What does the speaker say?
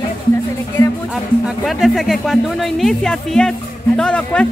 Se le quiere mucho. Acuérdese que cuando uno inicia, así es, todo cuesta.